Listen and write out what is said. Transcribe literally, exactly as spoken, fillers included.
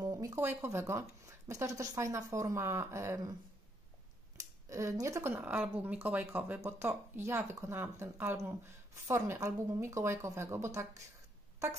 Mikołajkowego. Myślę, że też fajna forma nie tylko na album mikołajkowy, bo to ja wykonałam ten album w formie albumu mikołajkowego, bo tak, tak.